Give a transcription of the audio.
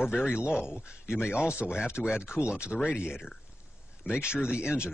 Or very low, you may also have to add coolant to the radiator. Make sure the engine